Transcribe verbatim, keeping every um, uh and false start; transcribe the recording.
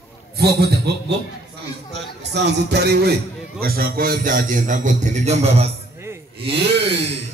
Vuga gute ngo ngo Usanze utari- usanze utari we ugashaka kuba we, byagenda gute? Nibyo mbabaza. Yeee.